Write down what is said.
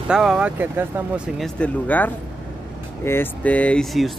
Estaba, va, que acá estamos en este lugar. Y si usted